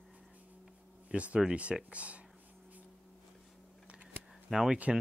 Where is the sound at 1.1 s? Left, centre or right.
Right.